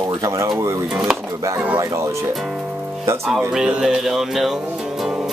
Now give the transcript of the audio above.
We're coming over, we can listen to it back and write all the shit. That's I really don't know.